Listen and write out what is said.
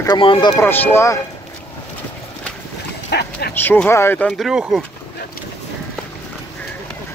Команда прошла. Шугает Андрюху.